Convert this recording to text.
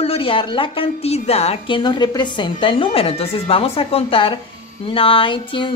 Colorear la cantidad que nos representa el número. Entonces vamos a contar 19,